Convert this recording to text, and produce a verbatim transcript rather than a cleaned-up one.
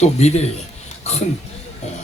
또 미래에 큰.